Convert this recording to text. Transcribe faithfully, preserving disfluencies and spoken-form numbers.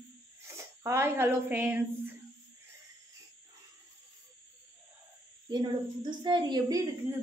Hi hello friends, என்னோடய புது sorry எப்படி இருக்குது?